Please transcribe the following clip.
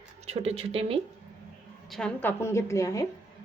छोटे छोटे मी छान कापून घेतले आहे.